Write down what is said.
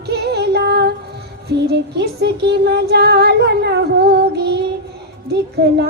खेला, फिर किसकी मजाल न होगी दिखला।